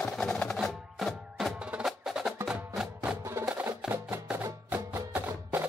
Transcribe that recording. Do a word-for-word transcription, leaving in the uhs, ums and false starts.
(no speech)